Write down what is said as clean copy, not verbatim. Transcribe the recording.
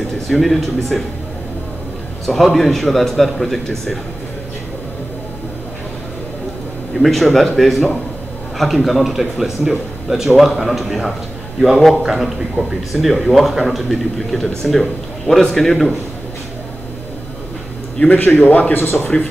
You need it to be safe. So how do you ensure that that project is safe? You make sure that there is no hacking cannot take place, ndio? That your work cannot be hacked. Your work cannot be copied, sindio? Your work cannot be duplicated, sindio? What else can you do? You make sure your work is also free.